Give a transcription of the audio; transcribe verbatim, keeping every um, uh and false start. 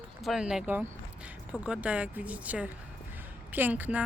Wolnego. Pogoda, jak widzicie, piękna.